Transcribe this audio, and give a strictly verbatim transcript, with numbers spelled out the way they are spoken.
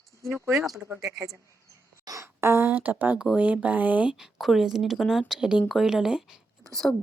কিনো কৰিম আপোনালোকক দেখাই যাম। তাৰপৰা গৈয়ে বায়ে খুৰী এজনীৰ দোকানত থ্ৰেডিং কৰি ল'লে। এইবোৰ চব।